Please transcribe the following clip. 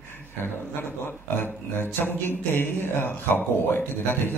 Rất là tốt. Trong những cái khảo cổ ấy thì người ta thấy.